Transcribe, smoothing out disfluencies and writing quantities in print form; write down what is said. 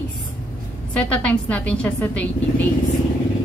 So, ita-times natin siya sa 30 days.